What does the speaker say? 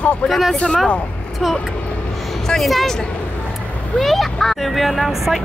Go on then, Summer. Talk. We are. So we are now.